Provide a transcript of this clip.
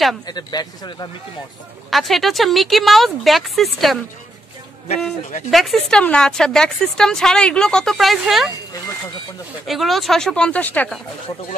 এটা back system, এটা Mickey mouse. আচ্ছা, এটা হচ্ছে Mickey Mouse back system. Back system না, আচ্ছা ব্যাক সিস্টেম ছাড়া এগুলো কত প্রাইস হয়? এগুলো 650 টাকা। এগুলো 650 টাকা। ছোটগুলো।